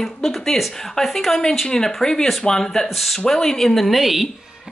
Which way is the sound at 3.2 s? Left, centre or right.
Centre.